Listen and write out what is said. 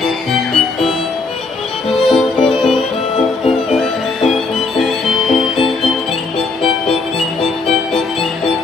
(no speech)